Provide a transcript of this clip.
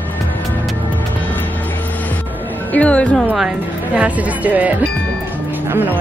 Even though there's no line, I have to just do it. I'm gonna